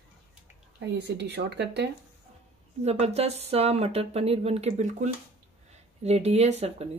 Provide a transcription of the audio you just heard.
आइए इसे dish out करते हैं। ज़बरदस्त सा मटर पनीर बनके बिल्कुल रेडी है सर्व करने।